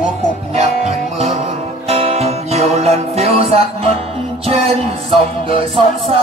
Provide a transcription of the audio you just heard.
Khúc nhạc cơn mơ, nhiều lần phiêu dạt mất trên dòng đời sóng xa.